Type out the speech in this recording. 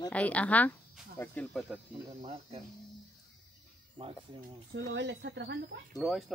Ahí, ajá. Aquí el patatillo. Marca. Máximo. ¿Solo él está trabajando, pues? No, ahí está.